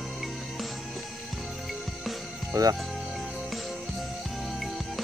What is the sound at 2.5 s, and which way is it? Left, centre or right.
Speech, right.